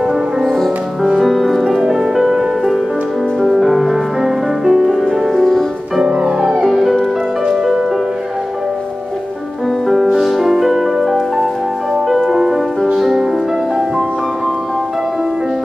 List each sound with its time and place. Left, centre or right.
0.0 s music: centre
1.2 s music: centre
5.9 s music: centre
6.7 s music: centre
10.2 s music: centre